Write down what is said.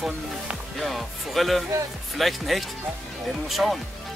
Von ja, Forelle, vielleicht ein Hecht. Werden wir mal schauen.